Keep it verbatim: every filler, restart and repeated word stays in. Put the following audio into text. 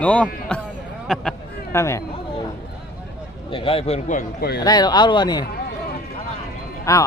หนู ใช่ไหม ยังไงเพิ่นกล้วยกล้วย ได้เราเอาแล้วนี่ อ้าว